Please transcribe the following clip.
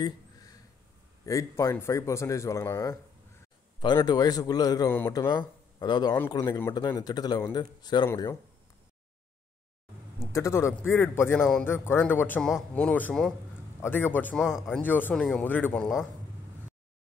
8.5% வழங்குறாங்க. 18 வயசுக்குள்ளே இருக்கிறவங்க மட்டும்தான், அதாவது ஆண் குழந்தைகள் மட்டும்தான் இந்த திட்டத்தில் வந்து சேர முடியும். இந்த திட்டத்தோட பீரியட் பார்த்தீங்கன்னா வந்து குறைந்தபட்சமாக 3 வருஷமும் அதிகபட்சமாக 5 வருஷம் நீங்கள் முதலீடு பண்ணலாம்.